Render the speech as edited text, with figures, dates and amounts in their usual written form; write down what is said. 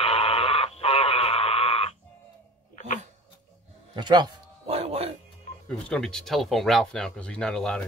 That's Ralph. What? It was going to be Telephone Ralph now because he's not allowed